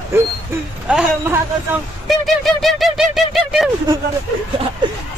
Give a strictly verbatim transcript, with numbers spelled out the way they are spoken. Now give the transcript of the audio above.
ए, महाकसम।